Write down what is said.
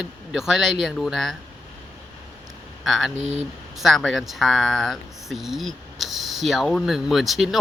เดี๋ยวค่อยไล่เรียงดูนะ อันนี้สร้างใบกัญชาสีเขียว10,000ชิ้น